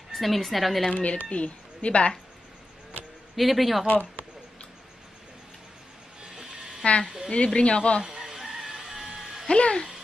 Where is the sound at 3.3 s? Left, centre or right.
Centre.